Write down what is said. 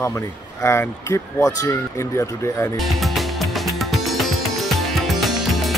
Harmony, and keep watching India Today. And.